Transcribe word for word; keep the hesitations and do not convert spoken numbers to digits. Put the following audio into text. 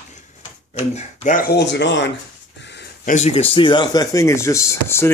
And that holds it on. As you can see, that, that thing is just sitting.